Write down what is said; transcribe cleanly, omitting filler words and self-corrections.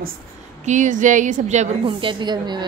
कि ये सब जयपुर घूम के आती गर्मी में।